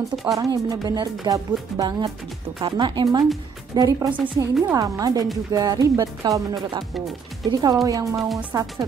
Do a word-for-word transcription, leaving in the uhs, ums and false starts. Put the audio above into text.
Untuk orang yang bener-bener gabut banget gitu, karena emang dari prosesnya ini lama dan juga ribet kalau menurut aku. Jadi kalau yang mau satset.